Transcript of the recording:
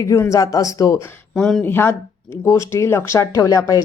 घेऊन जात असतो. म्हणून ह्या गोष्टी लक्षात ठेवल्या पाहिजे.